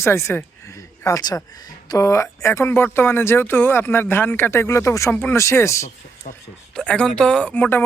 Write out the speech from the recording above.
চাইছে। আচ্ছা, তো এখন বর্তমানে যেহেতু আপনার ধান কাটা এগুলো তো সম্পূর্ণ শেষ, সব শেষ। তো এখন তো মোটামুটি।